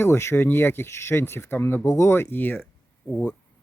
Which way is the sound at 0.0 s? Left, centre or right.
Left.